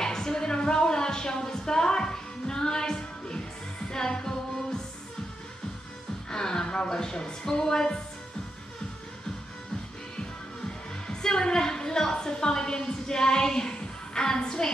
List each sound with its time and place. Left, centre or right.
0.0 s a sound: left
3.9 s music: left
6.3 s speech: left
11.1 s a woman's voice: left